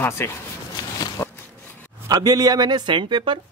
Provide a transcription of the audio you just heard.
से। अब ये लिया मैंने सैंड पेपर।